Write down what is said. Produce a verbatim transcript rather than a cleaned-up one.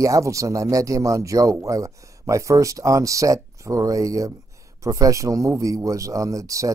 Avildsen, I met him on Joe. I, my first on set for a uh, professional movie was on the set.